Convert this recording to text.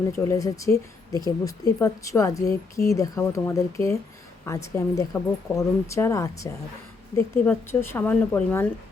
চলে এসেছি। দেখে বুঝতেই পারছো আজকে কি দেখাবো তোমাদেরকে। আজকে আমি দেখাবো করমচার আচার। দেখতেই পাচ্ছ সামান্য পরিমাণ।